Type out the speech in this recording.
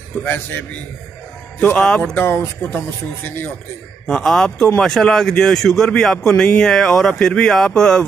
वैसे भी तो आप गोडा उसको तो महसूस ही नहीं होती। हाँ, आप तो माशाल्लाह जो शुगर भी आपको नहीं है और फिर भी आप।